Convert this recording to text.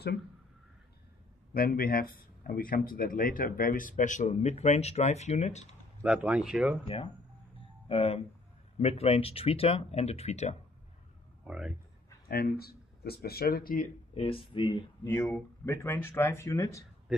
Then we have, and we come to that later, a very special mid-range drive unit. That one here? Yeah. Mid-range tweeter and a tweeter. All right. And the specialty is the new mid-range drive unit.